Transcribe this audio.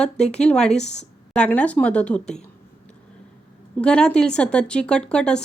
देखील वाढीस लागण्यास मदत होते. घरातील सततची कटकट.